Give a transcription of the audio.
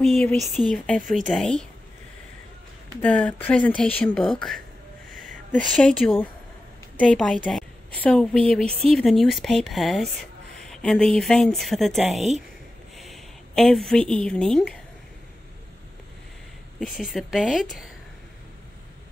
We receive every day the presentation book, the schedule day by day. So we receive the newspapers and the events for the day every evening. This is the bed.